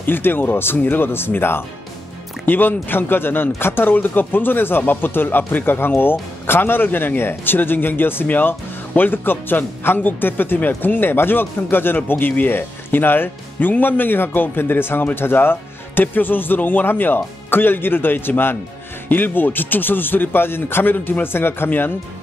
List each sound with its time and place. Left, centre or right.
0.0 s speech: left
20.9 s speech: left
21.3 s speech: left